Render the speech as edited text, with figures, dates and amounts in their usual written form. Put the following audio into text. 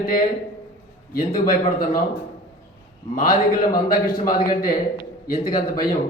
అంటే ఎందుకు భయపడుతున్నాం? మాదిగలు మందకృష్ణ మాదిగంటే ఎందుకంత భయం?